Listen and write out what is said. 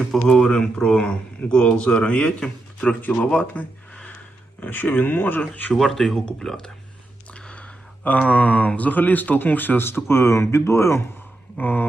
Поговоримо про Goal Zero Yeti 3 кВт. Що він може, чи варто його купляти. Взагалі столкнувся з такою бідою.